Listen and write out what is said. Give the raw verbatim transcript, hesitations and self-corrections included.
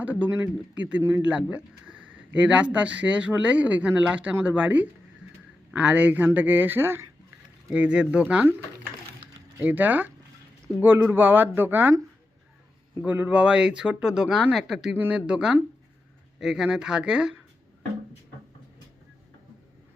হয়তো দু মিনিট কি তিন মিনিট লাগবে। এই রাস্তা শেষ হলেই ওইখানে লাস্টে আমাদের বাড়ি। আর এইখান থেকে এসে এই যে দোকান, এটা গোলুর বাবার দোকান। গোলুর বাবা এই ছোট্ট দোকান, একটা টিফিনের দোকান, এখানে থাকে।